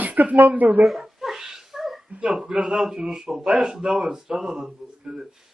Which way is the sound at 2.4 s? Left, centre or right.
Right.